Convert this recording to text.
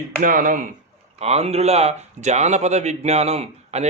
విజ్ఞానం, ఆంధ్రుల జానపద విజ్ఞానం అనే.